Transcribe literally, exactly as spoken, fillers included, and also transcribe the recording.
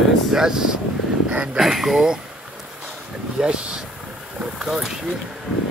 Yes, and I go, yes, Otoshi.